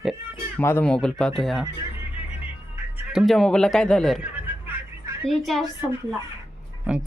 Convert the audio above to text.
माझा मोबाईल पाहतोय हा. तुमच्या मोबाईलला काय झालं रे? रिचार्ज संपला. मग.